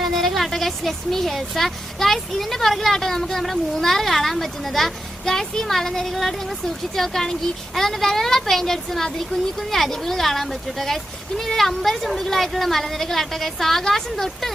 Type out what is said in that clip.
മലനിരകളാട്ടോ guys Lakshmi hills. Guys, ഇതിന്റെ പുറകിലാട്ടോ നമുക്ക് നമ്മുടെ മൂന്നാർ കാണാൻ പറ്റുന്നത്. ഗൈസ്, ഈ മലനിരകളായിട്ട് നിങ്ങൾ സൂക്ഷിച്ച് നോക്കുകയാണെങ്കിൽ അതാണ്ട് വെള്ള പെയിന്റ് അടിച്ച മാതിരി കുഞ്ഞു കുഞ്ഞു അരുവികൾ കാണാൻ പറ്റും കേട്ടോ ഗൈസ്. പിന്നെ ഇതൊരു അമ്പര ചുംബികളായിട്ടുള്ള മലനിരകളാട്ടോ ഗൈസ്. ആകാശം തൊട്ട്.